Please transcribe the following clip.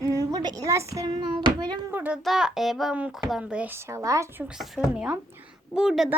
Burada ilaçlarımın olduğu bölüm. Burada da babamın kullandığı eşyalar. Çünkü sığmıyor. Burada da